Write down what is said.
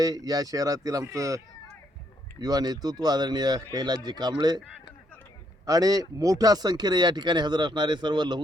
या शहरातील आमचं युवा नेतृत्व आदरणीय कैलासजी कांबळे आणि मोठ्या संख्येने या ठिकाणी हजर असणारे सर्व लहू.